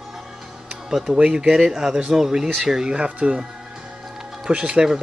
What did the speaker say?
But the way you get it, there's no release here. You have to push this lever.